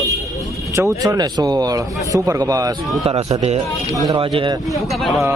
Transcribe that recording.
1416 super કપાસ ઉતારા સાથે. મિત્રો, આજે આમાં.